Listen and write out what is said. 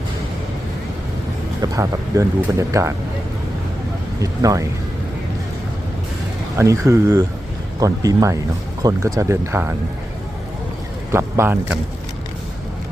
จะพาแบบเดินดูบรรยากาศ นิดหน่อย อันนี้คือก่อนปีใหม่เนาะ คนก็จะเดินทาง กลับบ้านกัน